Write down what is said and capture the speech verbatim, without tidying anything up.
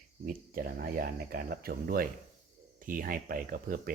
วิจารณญาณในการรับชมด้วย ที่ให้ไปก็เพื่อเป็น